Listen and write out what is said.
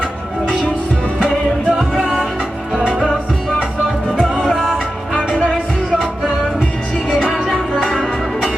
She's so Pandora, I love so Pandora. 알면 알수록 날 미치게 하잖아.